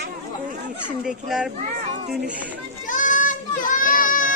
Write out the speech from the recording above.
Bu içindekiler dönüş.